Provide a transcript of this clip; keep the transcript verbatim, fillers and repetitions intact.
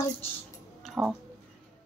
ହଉ।